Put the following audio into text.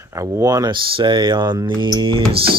I want to say on these,